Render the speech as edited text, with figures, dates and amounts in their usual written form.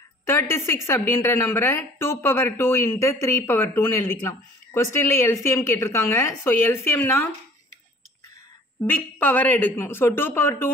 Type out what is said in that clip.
36 அப்படின்ற நம்பரை 2 power 2 into 3 power 2ன்னு எழுதிக்கலாம். கொஸ்டினில் எல்சிஎம் கேட்டிருக்காங்க. ஸோ எல்சிஎம்னா பிக் பவர் எடுக்கணும். So 2 power 2.